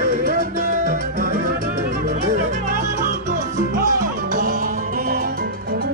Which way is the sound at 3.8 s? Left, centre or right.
Right.